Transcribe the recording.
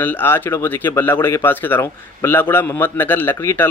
आज वो देखिए बल्लागुड़ा के पास की तरह हूँ, बल्लागुड़ा मोहम्मद नगर लकड़ी टाल।